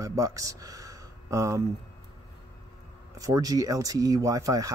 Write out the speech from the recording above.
Bucks. 4G LTE Wi-Fi.